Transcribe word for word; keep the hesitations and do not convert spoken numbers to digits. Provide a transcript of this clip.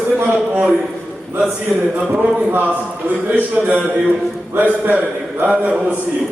Мораторій на ціни на природний газ, електричну енергію, весь перелік на енергоносіїв.